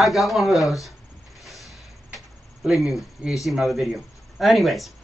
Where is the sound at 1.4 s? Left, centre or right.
Centre.